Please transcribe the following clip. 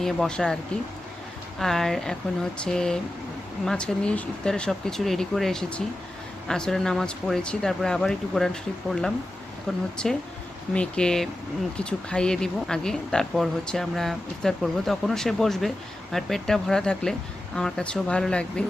নিয়ে বসা আর কি। আর এখন হচ্ছে মাঝখান দিয়ে ইফতারের সব কিছু রেডি করে এসেছি, আসরের নামাজ পড়েছি, তারপরে আবার একটু কোরআন শরীফ পড়লাম। এখন হচ্ছে মেয়েকে কিছু খাইয়ে দিব আগে, তারপর হচ্ছে আমরা ইফতার করব। তখনও সে বসবে, আর পেটটা ভরা থাকলে আমার কাছেও ভালো লাগবে।